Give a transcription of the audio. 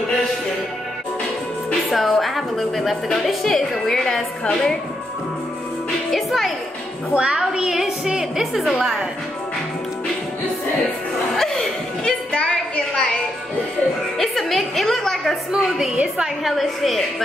So I have a little bit left to go. This shit is a weird ass color. It's like cloudy and shit. This is a lot. It's dark and like it's a mix. It looked like a smoothie. It's like hella shit.